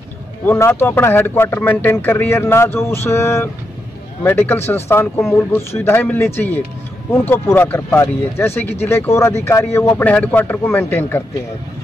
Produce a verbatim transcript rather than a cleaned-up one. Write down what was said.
वो ना तो अपना हेडक्वार्टर मेंटेन कर रही है, ना जो उस मेडिकल संस्थान को मूलभूत सुविधाएं मिलनी चाहिए उनको पूरा कर पा रही है। जैसे कि जिले के और अधिकारी है वो अपने हेडक्वार्टर को मेंटेन करते हैं।